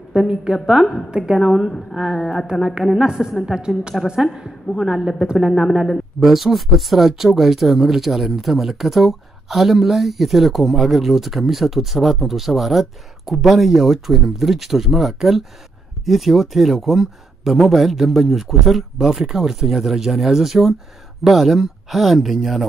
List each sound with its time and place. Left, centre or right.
0.3 s a woman's voice: centre
5.9 s speech: centre